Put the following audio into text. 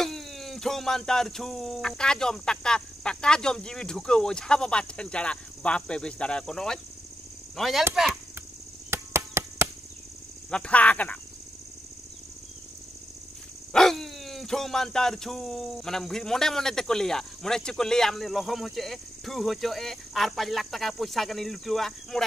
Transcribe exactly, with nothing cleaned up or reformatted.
छु मांतार छु टाका जम टाका टाका जम जीवी ढुके ओझा बाबा ठेन छाड़ा बाप पे बेस दाड़ा को नय नय नेल पे लठा कना छु मांतार छु माने मने मने ते को लिया मने चे को लिया माने लहम होचे ठू होचो ए are पाँच लाख टाका पैसा गनी लुटुआ।